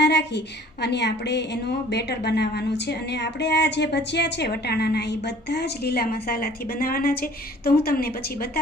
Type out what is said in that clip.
રાખી અને આપણે એનો બેટર બનાવવાનું છે. અને આપણે આ જે ભજીયા છે વટાણાના, એ બધા જ લીલા મસાલાથી બનાવવાના છે. તો હું તમને પછી બતાવીશ.